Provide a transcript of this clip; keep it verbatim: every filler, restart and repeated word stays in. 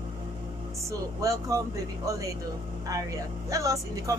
So welcome, baby Olaedo Aria. Tell us in the comments.